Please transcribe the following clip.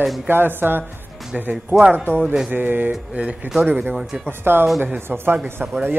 De mi casa, desde el cuarto, desde el escritorio que tengo aquí al costado, desde el sofá que está por allá.